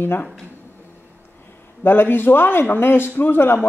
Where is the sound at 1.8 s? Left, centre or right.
Left.